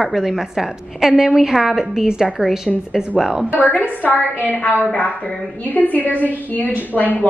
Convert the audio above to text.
Really messed up. And then we have these decorations as well. We're gonna start in our bathroom. You can see there's a huge blank wall.